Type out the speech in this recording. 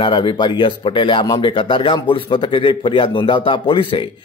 વેપારી યશ પટેલે આ મામલે કતારગામ પોલીસ મથકે જઈ ફરિયાદ નોંધાવતા પોલીસે